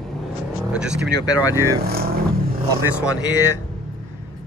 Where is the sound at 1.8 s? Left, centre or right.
Right.